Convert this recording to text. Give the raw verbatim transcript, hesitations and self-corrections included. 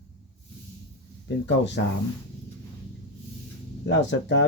เป็นเก้าสาม ลาวสตาร์